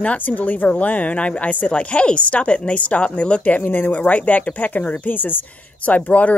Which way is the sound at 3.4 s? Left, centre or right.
Left.